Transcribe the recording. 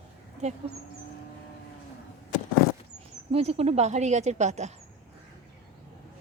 দেখো, মনে হচ্ছে কোনো বাহারি গাছের পাতা।